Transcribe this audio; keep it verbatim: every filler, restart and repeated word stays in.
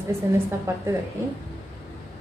Es en esta parte de aquí.